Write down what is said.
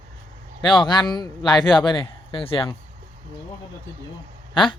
ได้ออกงานหลายเทื่อไปนี่เครื่องเสียง โอ้ ก็เทื่อเดียว ฮะ